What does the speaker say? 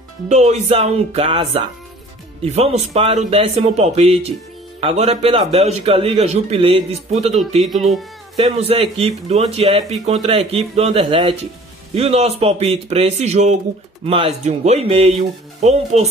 2-1 casa. E vamos para o décimo palpite. Agora pela Bélgica, Liga Jupiler, disputa do título, temos a equipe do Antwerp contra a equipe do Anderlecht. E o nosso palpite para esse jogo, mais de 1,5 gol,